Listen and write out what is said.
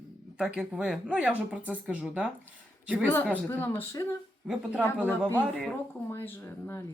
Так як ви, ну я вже про це скажу, да? Чи ви скажете? Збила машина. Ви потрапили Я була в аварію. півроку майже на.